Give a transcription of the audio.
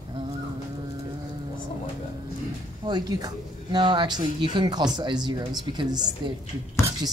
Something like that. Well, no, actually, you couldn't call size zeros because they're just.